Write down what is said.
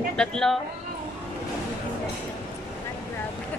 Tatlo.